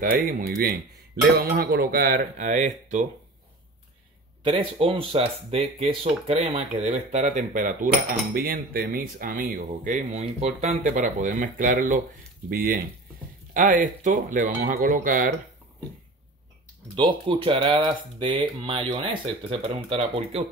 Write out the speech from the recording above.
Está ahí, muy bien. Le vamos a colocar a esto 3 onzas de queso crema que debe estar a temperatura ambiente, mis amigos, ¿ok? Muy importante para poder mezclarlo bien. A esto le vamos a colocar 2 cucharadas de mayonesa. Usted se preguntará por qué.